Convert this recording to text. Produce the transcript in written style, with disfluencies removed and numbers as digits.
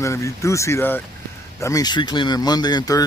And if you do see that, that means street cleaning Monday and Thursday.